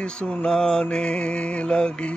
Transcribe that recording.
सुनाने लगी।